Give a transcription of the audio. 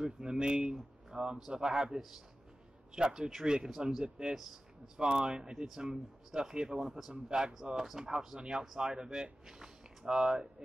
From the main, so if I have this strapped to a tree, I can just unzip this. It's fine. I did some stuff here if I want to put some bags, some pouches on the outside of it.